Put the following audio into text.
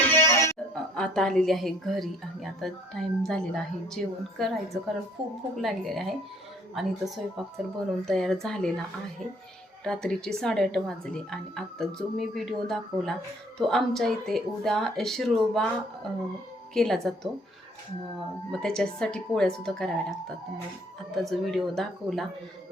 आता आलेली आहे घरी आणि आता टाईम झालेला आहे जेवण करायचं, कारण खूप भूक लागलेली आहे. आणि इथं स्वयंपाक तर बनवून तयार झालेला आहे. रात्रीचे 8:30 वाजले आणि आत्ता जो मी व्हिडिओ दाखवला तो आमच्या इथे उद्या शिरोबा केला जातो, मग त्याच्यासाठी पोळ्यासुद्धा कराव्या लागतात. मग आत्ता जो व्हिडिओ दाखवला.